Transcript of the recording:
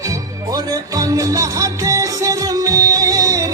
ওরে বাংলাদেশের মেয়ে।